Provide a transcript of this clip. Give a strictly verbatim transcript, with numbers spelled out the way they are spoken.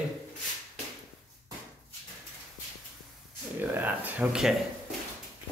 Look at that. Okay.